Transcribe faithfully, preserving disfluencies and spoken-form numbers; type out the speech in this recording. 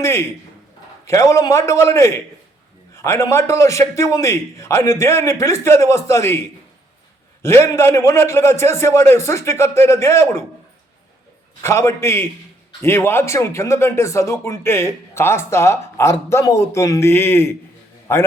కేవలం మాట వలనే. ఆయన మాటలో శక్తి ఉంది. ఆయన దేన్ని పిలిస్తే అది వస్తుంది. లేని దాన్ని ఉన్నట్లుగా చేసేవాడే సృష్టికర్త అయిన దేవుడు. కాబట్టి ఈ వాక్యం కిందకంటే చదువుకుంటే కాస్త అర్థమవుతుంది. ఆయన.